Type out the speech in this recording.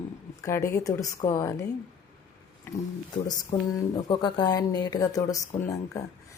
కడిగి తుడుచుకోవాలి. ఒక్కొక్క కాయని నీట్గా తుడుచుకున్నాక.